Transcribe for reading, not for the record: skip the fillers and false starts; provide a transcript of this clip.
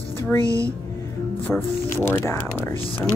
3 for $4. So I'm